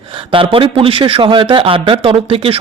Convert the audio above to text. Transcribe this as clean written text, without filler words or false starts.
তারপরে পুলিশের সহায়তায় আড্ডার তরফ থেকে।